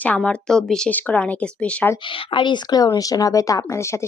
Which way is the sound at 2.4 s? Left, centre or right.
Left.